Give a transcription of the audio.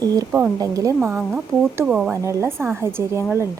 ഈർപ്പം ഉണ്ടെങ്കിൽ മാങ്ങ പൂത്തു പോകാനുള്ള സാഹചര്യങ്ങളുണ്ട്.